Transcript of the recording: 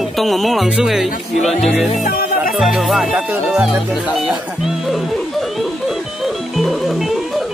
Tong ngomong langsung ya, giluan joget. 1 2 1 2 1 2.